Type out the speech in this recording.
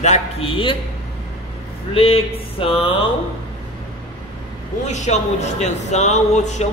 Daqui, flexão. Uns chamam de extensão, outros chamam.